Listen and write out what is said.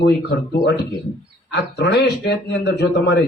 હોય ખરતું અટકે. આ ત્રણેય સ્ટેજની અંદર જો તમારે